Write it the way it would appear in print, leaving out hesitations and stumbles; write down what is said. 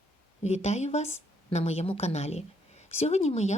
Вітаю вас на моєму каналі. Сьогодні моя